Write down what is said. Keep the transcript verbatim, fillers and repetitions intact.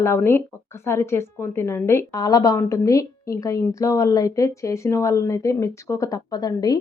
పలావ్ని ఒక్కసారి చేసుకొని తినండి, చాలా బాగుంటుంది. ఇంకా ఇంట్లో వాళ్ళైతే చేసిన వాళ్ళనైతే మెచ్చుకోక తప్పదండి.